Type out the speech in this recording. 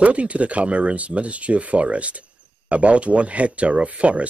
According to the Cameroon's Ministry of Forest, about 1 hectare of forest